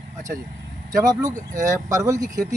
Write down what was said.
अच्छा जी, जब आप लोग परवल की खेती